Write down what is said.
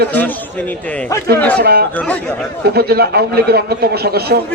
10 মিনিটে টুঙ্গিপাড়া উপজেলা আওয়ামী লীগের অন্যতম সদস্য।